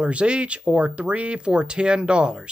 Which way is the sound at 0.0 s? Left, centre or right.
Right.